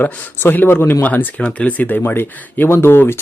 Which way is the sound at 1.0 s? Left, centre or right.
Left.